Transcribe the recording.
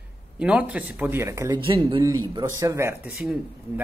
Inoltre si può dire che leggendo il libro si avverte sin